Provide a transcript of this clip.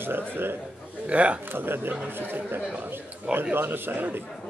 That's it. Yeah. How goddamn much you think that cost? And on a Saturday.